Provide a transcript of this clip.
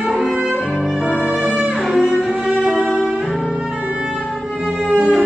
(no speech)